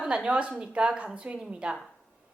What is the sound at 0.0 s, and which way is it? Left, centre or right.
Speech, centre.